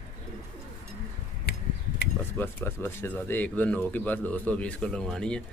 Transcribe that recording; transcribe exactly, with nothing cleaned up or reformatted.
बस बस बस बस शहजादे, एक दो नोक ही बस दोस्तों, अभी इसको लगवानी है।